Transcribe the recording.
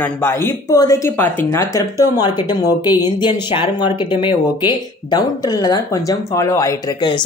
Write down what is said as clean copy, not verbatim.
நண்பா, இப்போதைக்கு பார்த்தீங்கன்னா crypto மார்க்கெட்டும் okay, Indian share மார்க்கெட்டுமே okay, down ட்ரெண்ட்ல தான் கொஞ்சம் ஃபாலோ ஆயிட்டு இருக்கு.